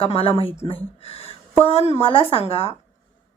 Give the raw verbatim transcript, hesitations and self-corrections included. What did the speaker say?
का मला माहीत नाही. पण मला सांगा.